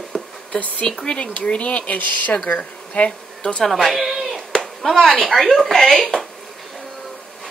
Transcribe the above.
The secret ingredient is sugar, okay? Don't tell nobody. Milani, are you okay?